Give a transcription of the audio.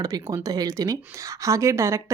ಮಾಡಬೇಕು ಅಂತ ಹೇಳ್ತೀನಿ. ಹಾಗೆ ಡೈರೆಕ್ಟ್.